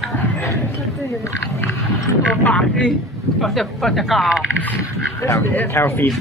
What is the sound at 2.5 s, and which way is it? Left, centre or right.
Speech, centre.